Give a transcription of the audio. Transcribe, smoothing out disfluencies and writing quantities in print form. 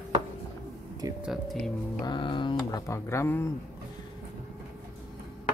Kita timbang berapa gram.